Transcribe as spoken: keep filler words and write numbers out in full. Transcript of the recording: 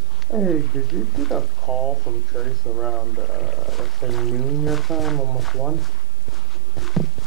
Hey, did you get a call from Trace around, uh, let's say noon your time, almost one?